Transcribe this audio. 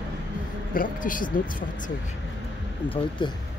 Praktisches Nutzfahrzeug. Und heute